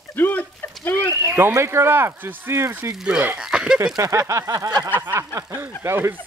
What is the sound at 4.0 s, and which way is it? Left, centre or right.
Speech, right.